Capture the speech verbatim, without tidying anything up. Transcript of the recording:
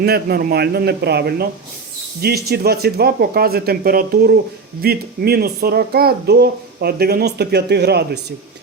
Ненормально, неправильно. D H T двадцять два показує температуру від мінус сорока до дев'яноста п'яти градусів.